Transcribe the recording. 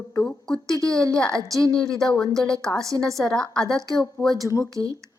ಕುತ್ತಿಗೆಯಲ್ಲಿ ಅಜ್ಜಿ ನೀಡಿದ ಒಂದೆಳೆ ಕಾಸಿನ ಸರ, ಅದಕ್ಕೆ ಒಪ್ಪುವ ಜುಮುಕಿ.